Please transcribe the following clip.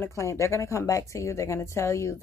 They're going to come back to you. They're going to tell you.